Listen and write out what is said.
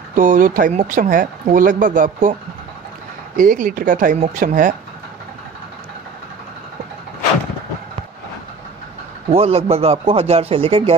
तो जो थाइमोक्सम है वो लगभग आपको 1 लीटर का थाइमोक्सम है वो लगभग आपको 1000 से लेकर